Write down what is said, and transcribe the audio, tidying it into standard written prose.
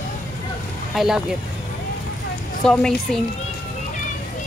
I love it. So amazing.